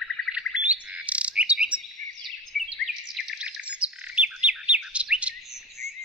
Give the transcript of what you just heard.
(no speech)